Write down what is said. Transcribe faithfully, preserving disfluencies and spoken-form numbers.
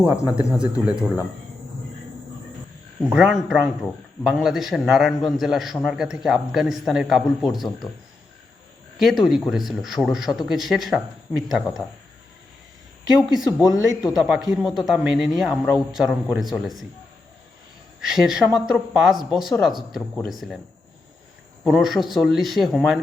আপনাদের মাঝে তুলে ধরলাম। Grand trunk road বাংলাদেশের নারায়ণগঞ্জ জেলার সোনারগাঁ থেকে আফগানিস্তানের কাবুল পর্যন্ত কে তৈরি করেছিল? ষোড়শ শতকের শেরশাহ? মিথ্যা কথা। কেউ কিছু বললেই তোতা পাখির মতো তা মেনে নিয়ে আমরা উচ্চারণ করে চলেছি। শেরশাহ মাত্র পাঁচ বছর রাজত্ব করেছিলেন। পনেরোশো চল্লিশে হুমায়ুন।